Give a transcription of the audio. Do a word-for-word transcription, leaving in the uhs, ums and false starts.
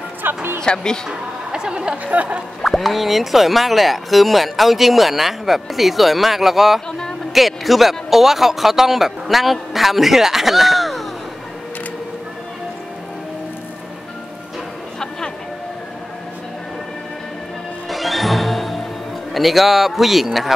Chubby Chubby อ่ะช่างมันเถอะ นี่นี่สวยมากเลยอ่ะคือเหมือนเอาจริงๆเหมือนนะแบบสีสวยมากแล้วก็ เกล็ดคือแบบโอว่าเขาเขาต้องแบบนั่งทำทีละอันนะ พับถ่ายไหม อันนี้ก็ผู้หญิงนะครับ